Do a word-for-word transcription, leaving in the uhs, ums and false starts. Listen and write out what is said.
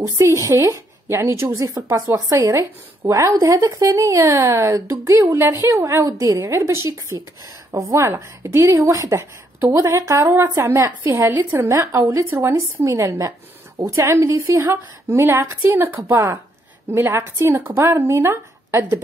وسيحيه، يعني جوزيه في ال passoire صيريه، وعاود هذاك ثاني دقيه ولا رحيه وعاود ديريه غير باش يكفيك. voilà ديريه وحده. توضعي قارورة تاع ماء فيها لتر ماء أو لتر ونصف من الماء، وتعملي فيها ملعقتين كبار، ملعقتين كبار من الدباس.